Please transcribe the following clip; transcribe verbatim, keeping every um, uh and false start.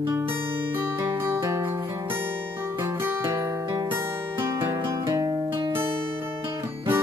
(no speech)